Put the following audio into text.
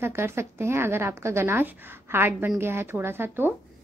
कर सकते हैं अगर आपका गनाश हार्ड बन गया है थोड़ा सा तो।